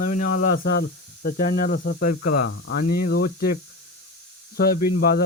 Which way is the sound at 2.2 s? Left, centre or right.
Left.